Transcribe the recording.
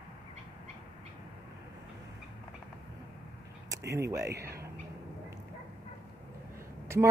Anyway, tomorrow.